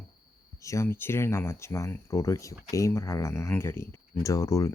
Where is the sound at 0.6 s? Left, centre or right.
Centre.